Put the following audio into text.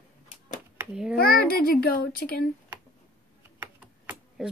Where did you go, chicken? There's